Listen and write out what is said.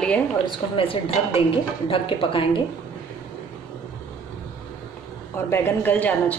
लिया है और इसको हम ऐसे ढक देंगे, ढक के पकाएंगे और बैगन गल जाना चाहिए।